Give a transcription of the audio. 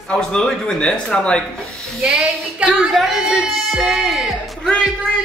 I was literally doing this and I'm like, yay, we got it! Dude, that is insane! 3, 3,